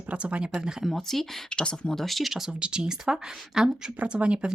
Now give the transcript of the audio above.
Przepracowania pewnych emocji z czasów młodości, z czasów dzieciństwa, albo przepracowanie pewnych